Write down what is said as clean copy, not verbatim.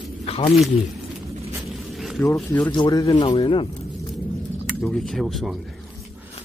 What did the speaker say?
감기. 요렇게 오래된 나무에는 여기 개복숭아입니다.